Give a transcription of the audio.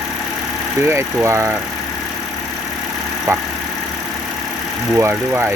คือไอตัว ฝักบัวหรือว่า